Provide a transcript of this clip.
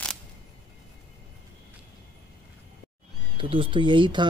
तो दोस्तों यही था।